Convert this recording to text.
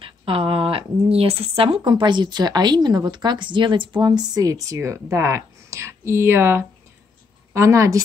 Не саму композицию, а именно вот как сделать пуансеттию, да. И она